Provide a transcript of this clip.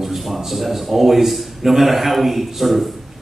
Response. So that is always, no matter how we sort of